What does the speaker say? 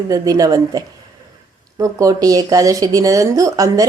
ದಿನವಂತೆ. ಮುಕ್ಕೋಟಿ ಏಕಾದಶಿ ದಿನದಂದು, ಅಂದರೆ.